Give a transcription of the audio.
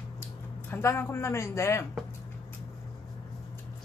간단한 컵라면인데.